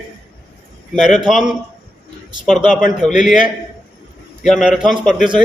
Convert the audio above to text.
Marathon स्पर्धा आपण ठेवलेली आहे. या मॅरेथॉन स्पर्धेचं.